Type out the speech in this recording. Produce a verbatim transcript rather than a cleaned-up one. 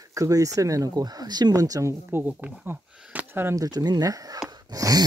그거 있으면은 그 신분증 보고 그, 어, 사람들 좀 있네.